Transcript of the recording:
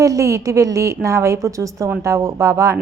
వెళ్ళి ఇటు వెళ్ళి నా వైపు చూస్తూ ఉంటావు బాబా.